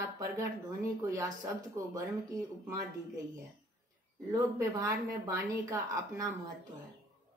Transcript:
प्रगट ध्वनि को या शब्द को ब्रह्म की उपमा दी गई है। लोक व्यवहार में वाणी का अपना महत्व है।